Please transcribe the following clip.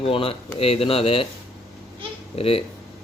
പോണ എഴുതണ അതേ ഒരു.